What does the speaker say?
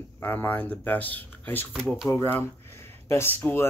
In my mind, the best high school football program, best school.